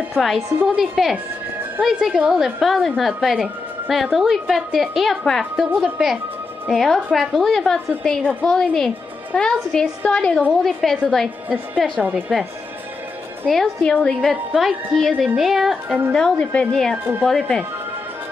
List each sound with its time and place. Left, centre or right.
0.1 s a woman's voice: centre
11.4 s a woman's voice: right
13.5 s a woman's voice: centre